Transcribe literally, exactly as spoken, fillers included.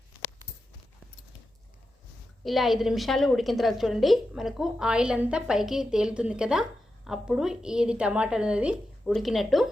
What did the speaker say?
ఇలా ఐదు నిమిషాలు ఉడికిన తర్వాత చూడండి, మనకు ఆయిల్ అంతా పైకి తేలుతుంది కదా, అప్పుడు ఇది టమాటా అనేది ఉడికినట్టు.